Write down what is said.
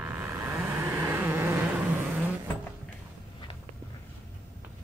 (no speech)